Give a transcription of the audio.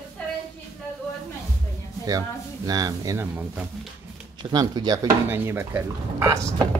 Szerencsétlen ló, az mennyi legyen? Ja, nem, én nem mondtam. Csak nem tudják, hogy mi mennyibe kerül. Azt!